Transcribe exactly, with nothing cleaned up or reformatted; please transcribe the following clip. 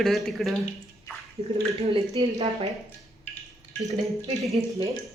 इकडं तिकडं इकडं मी ठेवले तेल तापाय, इकडे पीठ घेतले.